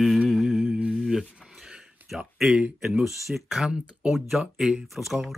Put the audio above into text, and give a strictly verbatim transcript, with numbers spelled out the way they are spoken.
Jag är en musikant och jag är från Skara.